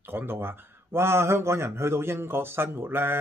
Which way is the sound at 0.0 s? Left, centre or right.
Right.